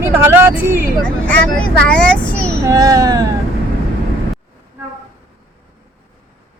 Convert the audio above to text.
আমি ভালো আছি। আমি ভালো আছি। হ্যাঁ।